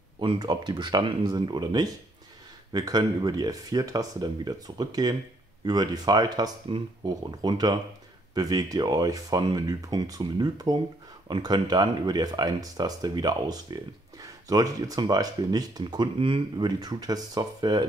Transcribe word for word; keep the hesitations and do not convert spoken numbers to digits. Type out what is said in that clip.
Und ob die bestanden sind oder nicht. Wir können über die F vier-Taste dann wieder zurückgehen. Über die Pfeiltasten hoch und runter bewegt ihr euch von Menüpunkt zu Menüpunkt und könnt dann über die F eins-Taste wieder auswählen. Solltet ihr zum Beispiel nicht den Kunden über die TrueTest-Software